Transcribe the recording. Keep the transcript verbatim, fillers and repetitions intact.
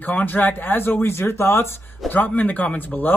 Contract. As always, your thoughts, drop them in the comments below.